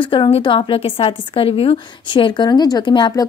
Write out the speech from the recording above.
करूँगी तो आप लोग के साथ इसका रिव्यू शेयर करूँगी, जो कि मैं आप लोग।